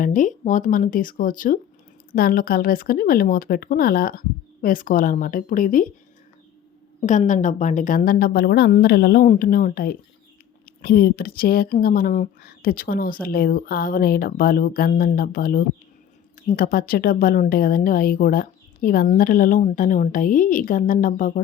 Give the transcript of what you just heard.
అండి. మూత మనం తీసుకోవచ్చు. దానిలో కలర్ వేసుకొని మళ్ళీ మూత పెట్టుకుని అలా వేసుకోవాలన్నమాట. ఇప్పుడు ఇది గంధం డబ్బా అండి. గంధం డబ్బాలు కూడా అందరి ఇళ్ళలో ఉంటూనే ఉంటాయి. ఇవి ప్రత్యేకంగా మనం తెచ్చుకోని అవసరం లేదు. ఆవు నెయ్యి డబ్బాలు, గంధం డబ్బాలు, ఇంకా పచ్చడి డబ్బాలు ఉంటాయి కదండి, అవి కూడా ఇవి అందరి ఇళ్ళలో ఉంటూనే ఉంటాయి. ఈ గంధం డబ్బా కూడా.